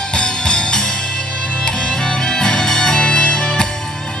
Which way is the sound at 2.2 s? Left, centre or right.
Centre.